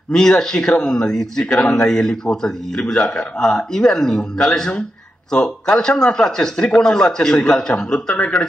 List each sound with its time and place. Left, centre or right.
0.1 s speech: centre
8.1 s speech: left